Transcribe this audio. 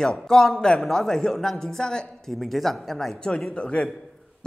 Còn để mà nói về hiệu năng chính xác ấy thì mình thấy rằng em này chơi những tựa game.